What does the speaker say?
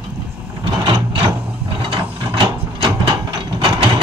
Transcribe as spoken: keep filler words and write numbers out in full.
(no speech)